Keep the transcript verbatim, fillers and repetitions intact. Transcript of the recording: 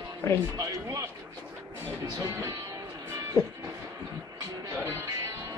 Right. I did something. Sorry.